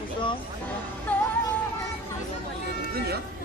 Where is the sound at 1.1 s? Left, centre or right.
Centre.